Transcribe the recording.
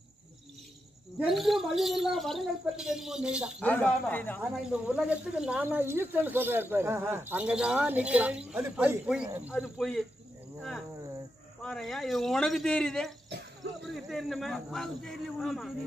என்றும் அழிவில்லா வரங்கள் பெற்றது என்னமோ மெய்தான். ஆனா இந்த உலகத்துக்கு நானா ஈசன் சொல்றாரு பாரு, அங்கதான் நிக்கிறான். அது பொய். அது பொய். பாறையா, இது உனக்கு தெரியுது, அவருக்கு தெரியணுமே.